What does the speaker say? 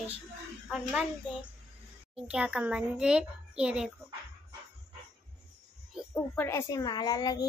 और मंदिर, क्या का मंदिर, ये देखो ऊपर ऐसे माला लगी।